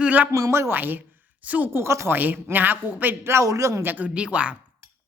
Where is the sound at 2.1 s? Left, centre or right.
Right.